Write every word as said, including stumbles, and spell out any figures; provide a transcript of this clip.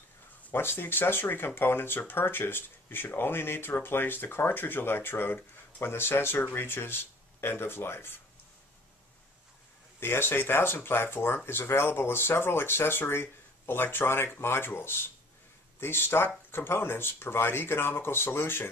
Once the accessory components are purchased, you should only need to replace the cartridge electrode when the sensor reaches end of life. The S eight thousand platform is available with several accessory electronic modules. These stock components provide economical solutions.